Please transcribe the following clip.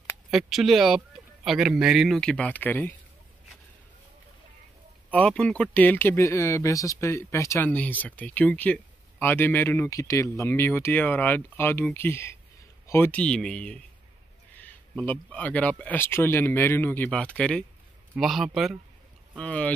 Actually आप अगर Marino की बात करें, आप उनको टेल के बेसिस पे पहचान नहीं सकते, क्योंकि आधे मैरिनो की टेल लंबी होती है और आधों की होती ही नहीं है। मतलब अगर आप ऑस्ट्रेलियन मैरिनो की बात करें, वहाँ पर।